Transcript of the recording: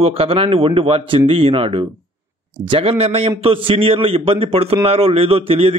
ఓ కథనాన్ని వండి వార్చింది ఈనాడు. జగన్ నిర్ణయంతో సీనియర్లు ఇబ్బంది పడుతున్నారో లేదో తెలియదు.